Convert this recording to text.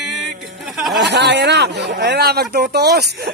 Ayan na, magtutuos.